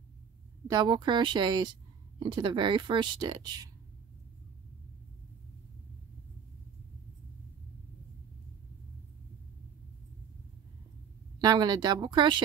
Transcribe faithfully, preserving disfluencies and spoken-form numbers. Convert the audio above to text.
double crochets into the very first stitch. Now I'm going to double crochet.